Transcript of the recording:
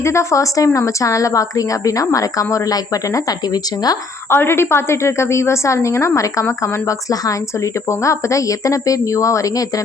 இதுதான் first time நம்ம சேனலில் பார்க்குறீங்க அப்படின்னா மறக்காமல் ஒரு லைக் பட்டனை தட்டி வச்சுங்க. ஆல்ரெடி பார்த்துட்டு இருக்க வியூவர்ஸாக இருந்தீங்கன்னா மறக்காமல் கமெண்ட் பாக்ஸில் ஹாய்ன்னு சொல்லிட்டு போங்க. அப்போ தான் எத்தனை பேர் நியூவாக வரீங்க, எத்தனை